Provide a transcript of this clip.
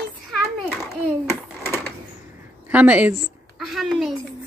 Hammer is. Hammer is. A hammer.